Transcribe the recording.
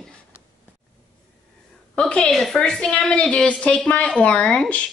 Okay, the first thing I'm going to do is take my orange.